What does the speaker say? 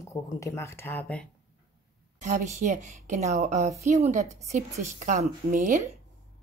Kuchen gemacht habe. Habe ich hier genau 470 Gramm Mehl.